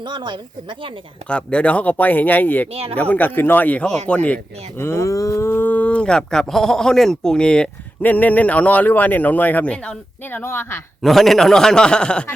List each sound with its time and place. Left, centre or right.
0.0 s speech: right
1.3 s speech: centre
4.8 s speech: left; by 7.7 s centre
8.0 s speech: left
10.3 s speech: left
11.0 s speech: centre